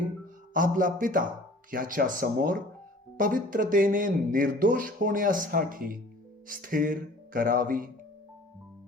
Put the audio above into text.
आपला पिता याच्या समोर पवित्रतेने निर्दोष होण्यासाठी स्थिर करावी.